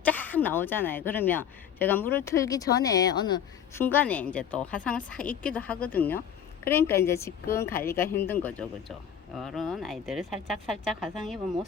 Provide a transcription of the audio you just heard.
쫙 나오잖아요. 그러면 제가 물을 틀기 전에 어느 순간에 이제 또 화상을 싹 입기도 하거든요. 그러니까 이제 지금 관리가 힘든 거죠. 그죠? 이런 아이들을 살짝 살짝 화상 입은 모습.